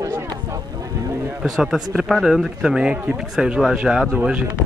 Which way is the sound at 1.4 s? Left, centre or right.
Centre.